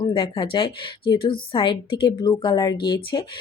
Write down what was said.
দেখা যায়, যেহেতু সাইড থেকে ব্লু কালার গিয়েছে।